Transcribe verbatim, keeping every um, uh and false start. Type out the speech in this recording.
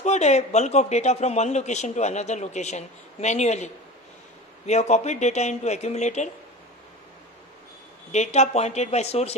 A bulk of data from one location to another location manually. We have copied data into accumulator. Data pointed by source.